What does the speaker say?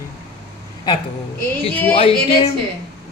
এত কিছু এই যে আইটেম। এনেছে।